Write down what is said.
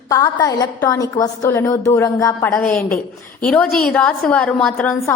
పాత ఎలక్ట్రానిక్ వస్తువులను దూరంగా పడవేయండి. ఈరోజు ఈ రాశి వారు మాత్రం.